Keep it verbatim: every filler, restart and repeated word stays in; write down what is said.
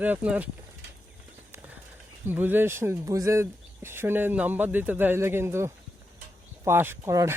আপনার বুঝে বুঝে শুনে নাম্বার দিতে চাইলে কিন্তু পাশ করাটা।